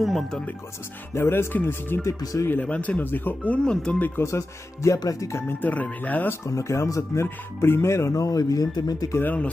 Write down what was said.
Un montón de cosas. La verdad es que en el siguiente episodio y el avance nos dejó un montón de cosas ya prácticamente reveladas, con lo que vamos a tener primero, ¿no? Evidentemente quedaron los